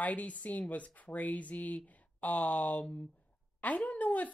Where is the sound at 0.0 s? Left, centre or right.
Left.